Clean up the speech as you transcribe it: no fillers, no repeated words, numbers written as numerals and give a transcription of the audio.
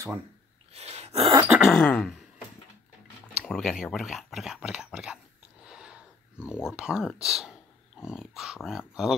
One. What do we got here? What do we got? What do we got? What do we got? What do we got? More parts. Holy crap. That looks